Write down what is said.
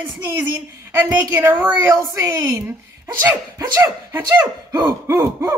And sneezing and making a real scene. Achoo! Achoo! Achoo! Hoo, hoo, hoo.